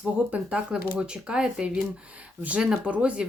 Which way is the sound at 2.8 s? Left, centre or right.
Right.